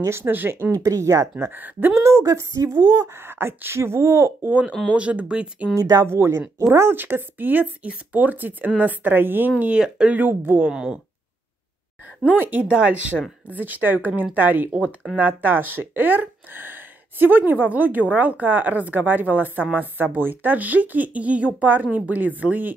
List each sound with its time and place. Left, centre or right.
0.0 s speech: right
0.7 s speech: right
1.4 s speech: right
2.0 s speech: right
4.5 s speech: centre
5.8 s speech: right
10.7 s speech: centre
12.3 s speech: right